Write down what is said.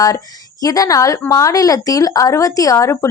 இதனால் மாநிலத்தில் 66.